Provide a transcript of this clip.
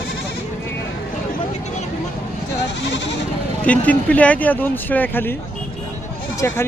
तीन तीन पिले आहेत या दोन शेळ्या खाली, तिच्या खाली.